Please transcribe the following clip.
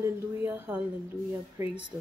Hallelujah, hallelujah, praise the